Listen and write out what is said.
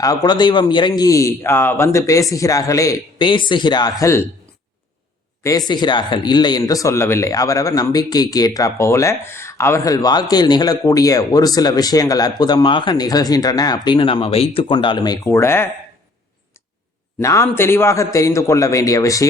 குலதெய்வம் இறங்கி வந்து பேசுகிறார்களே, பேசுகிறார்கள், இல்லை என்று சொல்லவில்லை. அவரவர் நம்பிக்கைக்கு ஏற்றா போல அவர்கள் வாழ்க்கையில் நிகழக்கூடிய ஒரு சில விஷயங்கள் அற்புதமாக நிகழ்கின்றன அப்படின்னு நம்ம வைத்து கொண்டாலுமே கூட, நாம் தெளிவாக தெரிந்து கொள்ள வேண்டிய விஷயம்.